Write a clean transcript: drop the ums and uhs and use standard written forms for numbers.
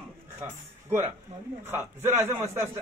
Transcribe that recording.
ښه ګوره، ښه زه راځم ستاسو.